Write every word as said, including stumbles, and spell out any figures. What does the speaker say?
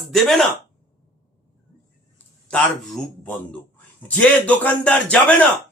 দেবে না তার রুট বন্ধ, যে দোকানদার যাবে না।